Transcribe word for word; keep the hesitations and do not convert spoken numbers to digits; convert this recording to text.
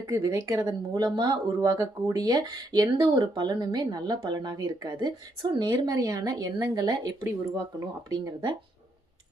விதைக்கிறதன் மூலமாக உருவாகக்கூடிய எந்த ஒரு பலனுமே நல்ல பலனாக இருக்காது. ஸோ நேர்மறையான எண்ணங்களை எப்படி உருவாக்கணும் அப்படிங்கிறத.